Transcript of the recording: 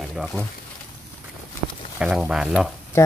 อีกดอกนึง กำลังบานเนาะ จ้